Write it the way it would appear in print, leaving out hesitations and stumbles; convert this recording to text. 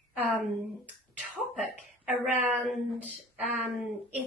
topic around